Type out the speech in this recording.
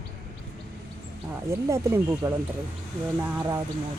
எல்லாத்துலேயும் பூக்கள் வந்துருக்கு. இது ஒன்று ஆறாவது மூடு.